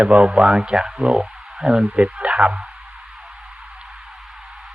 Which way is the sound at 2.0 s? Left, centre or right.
Right.